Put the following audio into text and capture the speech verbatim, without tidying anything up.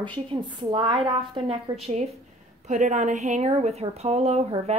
She can slide off the neckerchief, put it on a hanger with her polo, her vest.